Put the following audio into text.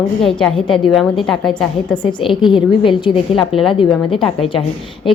घ्यायचे आहे, त्या दिव्यामध्ये टाकायचं आहे. तसेच एक हिरवी वेलची देखील आपल्याला दिव्यामध्ये टाकायची आहे. एक.